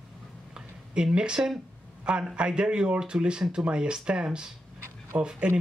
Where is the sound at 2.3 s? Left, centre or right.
Right.